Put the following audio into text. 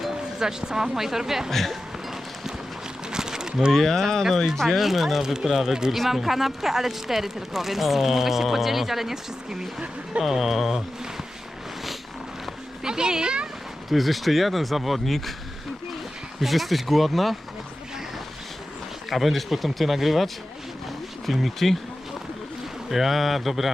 Zobacz, co mam w mojej torbie. No ja, no idziemy na wyprawę górską. I mam kanapkę, ale cztery tylko, więc O. mogę się podzielić, ale nie z wszystkimi. O, Pipi! Tu jest jeszcze jeden zawodnik. Już jesteś głodna? A będziesz potem ty nagrywać filmiki? Ja, dobra.